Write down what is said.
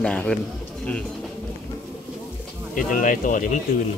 หน้าเพิ่น เฮ็ดจังไดต่อเดี๋ยวมันตื่น